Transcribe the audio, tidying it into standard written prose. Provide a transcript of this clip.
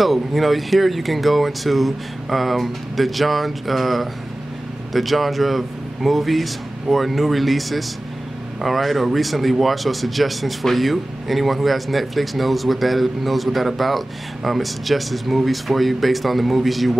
So, you know, here you can go into the genre of movies or new releases, all right, or recently watched or suggestions for you. Anyone who has Netflix knows what that about. It suggests movies for you based on the movies you